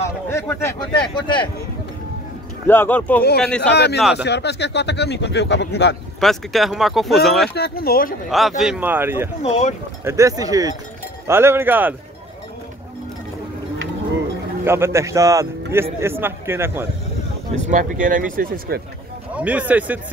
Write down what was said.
Ei, quanto é? Quanto é? Quanto é? E agora o povo não quer nem saber de nada. Senhora, parece que corta caminho quando vê o cabo com gado. Parece que quer arrumar confusão, é? Não, é com nojo, velho. Ave Maria. Com nojo. É desse jeito. Valeu, obrigado. Cabo testado. E esse mais pequeno é quanto? Esse mais pequeno é 1.650. 1.650.